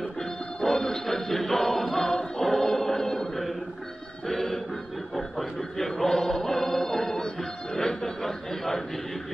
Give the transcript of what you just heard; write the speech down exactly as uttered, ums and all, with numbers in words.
Полюшко зелено поле, бегут по полю герои, это Красной Армии.